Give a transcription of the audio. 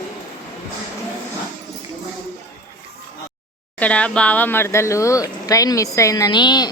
ఇక్కడ బావ మరదలు ట్రైన్ మిస్ అయిందని.